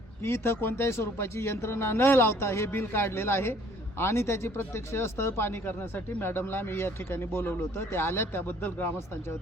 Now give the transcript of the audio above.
की इथं कोणत्याही स्वरूपाची यंत्रणा न लावता हे बिल काढलेलं आहे आणि त्याची प्रत्यक्ष स्थळ पाहणी करण्यासाठी मॅडमला मी या ठिकाणी बोलवलं होतं. ते आल्या, त्याबद्दल ग्रामस्थांच्या.